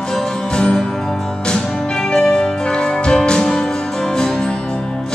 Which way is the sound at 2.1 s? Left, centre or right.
Centre.